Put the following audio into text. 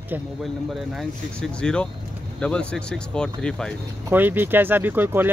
Mobile number है 9660666435। कोई भी कैसा भी कोई।